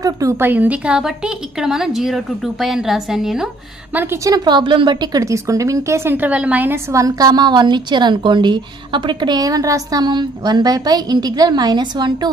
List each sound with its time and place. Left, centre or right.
0.0 s a woman's voice: right
0.4 s a woman's voice: right; by 3.4 s centre
3.9 s a woman's voice: right
4.5 s a woman's voice: right
5.2 s speech: right
6.1 s a woman's voice: centre
6.9 s a woman's voice: right
9.4 s a woman's voice: right